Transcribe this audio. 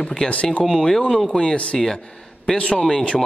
Porque assim como eu não conhecia pessoalmente uma